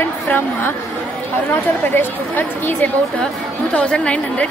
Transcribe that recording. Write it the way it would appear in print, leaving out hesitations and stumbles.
From Arunachal Pradesh to Kutch is about 2900.